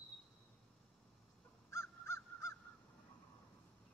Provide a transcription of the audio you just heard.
(no speech)